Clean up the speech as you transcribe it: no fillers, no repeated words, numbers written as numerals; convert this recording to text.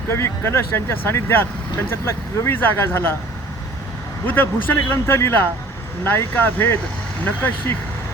कवी कलश यांच्या सानिध्यात त्यांच्यातला कवी जागा झाला. बुधभूषण ग्रंथ लिहिला, नायिका भेद, नखशिख.